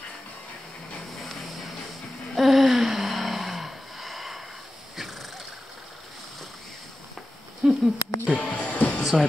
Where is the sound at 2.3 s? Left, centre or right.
Centre.